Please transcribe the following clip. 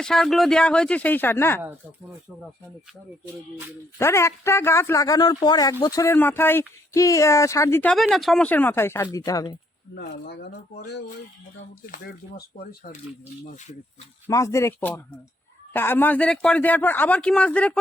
সারগুলো দেওয়া হয়েছে সেই সার না? হ্যাঁ, তখন ওইসব রাসায়নিক সার উপরে দিয়ে দিলাম। ধরেন একটা গাছ লাগানোর পর এক বছরের মাথায় কি সার দিতে হবে না 6 মাসের মাথায় সার দিতে হবে? না, লাগানোর পরে ওই মোটামুটি 1.5-2 মাস পরে সার দিয়ে দেবেন, মাস দেড়েক পরে। মাস দেড়েক পর। হ্যাঁ। তা মাস দেড়েক পর দেওয়ার পর আবার কি মাস দেড়েক পর?